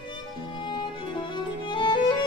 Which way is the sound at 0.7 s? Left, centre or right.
Centre.